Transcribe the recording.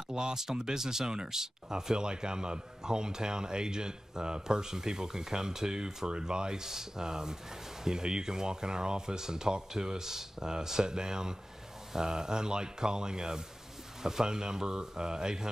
Lost on the business owners. I feel like I'm a hometown agent, person people can come to for advice. You know, you can walk in our office and talk to us, sit down. Unlike calling a phone number, 800.